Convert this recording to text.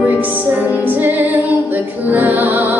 Quicksand in the clouds.